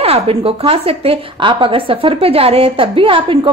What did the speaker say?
आप इनको खा सकते हैं। आप अगर सफर पे जा रहे हैं तब भी आप इनको।